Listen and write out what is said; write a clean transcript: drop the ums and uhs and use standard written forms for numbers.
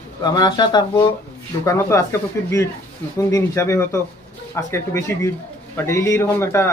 তো আমার আশা থাকবো, দোকানও তো আজকে প্রচুর ভিড়, নতুন দিন হিসাবে হয়তো আজকে একটু বেশি ভিড়, বা ডেইলি এরকম একটা।